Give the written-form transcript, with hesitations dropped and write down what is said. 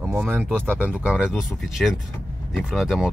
În momentul ăsta, pentru că am redus suficient din frână de motor,